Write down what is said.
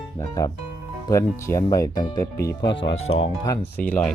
นะครับ เพิ่นเขียนไว้ตั้งแต่ปีพ.ศ.